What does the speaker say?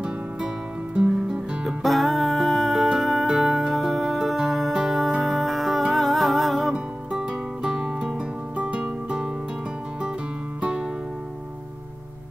The Bob.